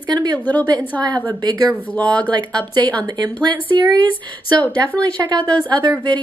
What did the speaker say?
It's gonna be a little bit until I have a bigger vlog like update on the implant series, so definitely check out those other videos.